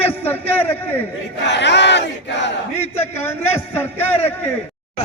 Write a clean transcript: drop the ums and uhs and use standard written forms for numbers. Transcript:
ಸರ್ಕಾರಕ್ಕೆ, ನೀಚ ಕಾಂಗ್ರೆಸ್ ಸರ್ಕಾರಕ್ಕೆ.